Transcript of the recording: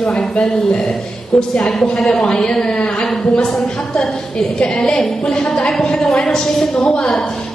عاجباه الكرسي، عاجبه حاجة معينة، عاجبه مثلا حتى كاعلام، كل حد عاجبه حاجة معينة وشايف ان هو.